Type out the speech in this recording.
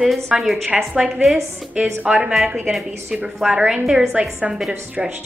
On your chest like this is automatically going to be super flattering. There's like some bit of stretch